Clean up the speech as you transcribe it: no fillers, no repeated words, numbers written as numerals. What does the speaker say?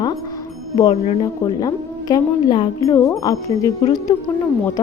বর্ণনা করলাম। কেমন লাগলো আপনাদের গুরুত্বপূর্ণ মতামত।